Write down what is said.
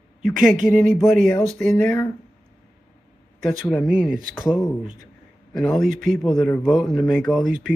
You can't get anybody else in there? That's what I mean. It's closed. And all these people that are voting to make all these people.